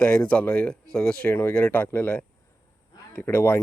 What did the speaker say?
तयारी चालू आहे. सगळं शेण वगैरे टाकलेलं आहे तिकडे. वांगी.